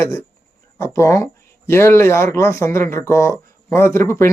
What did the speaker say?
அப்போ 7ல் யாருக்கெல்லாம் சந்திரன் இருக்கோ முதல் திருப்பு பெண்.